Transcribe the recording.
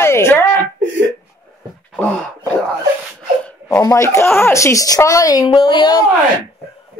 Jerk! Oh, God. Oh my gosh, he's trying, William. Come on.